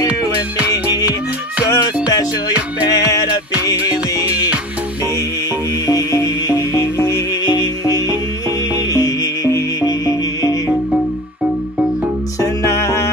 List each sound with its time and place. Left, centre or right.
2.9 s music: left
5.9 s music: left
7.4 s music: left
12.4 s music: left